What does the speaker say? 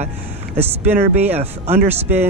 A spinnerbait, a underspin.